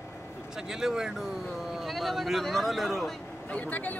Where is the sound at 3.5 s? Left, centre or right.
Left.